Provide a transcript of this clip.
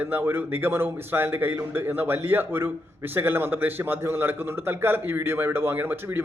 എന്ന ഒരു നിഗമനവും ഇസ്രായേലിന്റെ കയ്യിലുണ്ട് എന്ന വലിയ ഒരു വിശകലനം അന്തർദേശീയ മാധ്യമങ്ങൾ നടക്കുന്നുണ്ട്. തൽക്കാലം ഈ വീഡിയോയുമായി ഇവിടെ വാങ്ങുകയാണ്. മറ്റു വീഡിയോ.